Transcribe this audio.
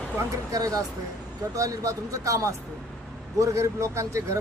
Concrete करायचं असतं किंवा टॉयलेट बाथरूमचं काम असतं. गोरगरीब लोकांचे घर.